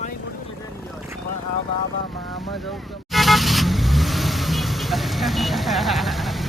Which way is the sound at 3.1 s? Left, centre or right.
Centre.